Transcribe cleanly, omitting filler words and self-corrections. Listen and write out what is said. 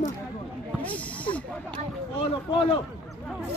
Follow, follow.